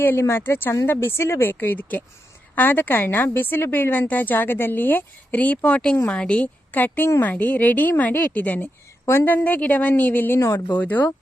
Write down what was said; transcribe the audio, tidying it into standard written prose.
ಮಾತ್ರ ಚಂದ ಬಿಸಿಲು ಬೇಕು ಇದಕ್ಕೆ. ಆದ ಕಾರಣ ಬಿಸಿಲು ಬೀಳುವಂತಹ ಜಾಗದಲ್ಲಿಯೇ ರೀಪಾಟಿಂಗ್ ಮಾಡಿ, ಕಟ್ಟಿಂಗ್ ಮಾಡಿ, ರೆಡಿ ಮಾಡಿ ಇಟ್ಟಿದ್ದೇನೆ. ಒಂದೊಂದೇ ಗಿಡವನ್ನು ನೀವಿಲ್ಲಿ ನೋಡ್ಬೋದು.